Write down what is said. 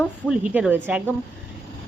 ফুল হিটে রয়েছে একদম।